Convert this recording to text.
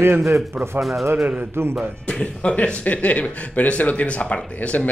Bien de profanadores de tumbas. Pero ese lo tienes aparte, ese.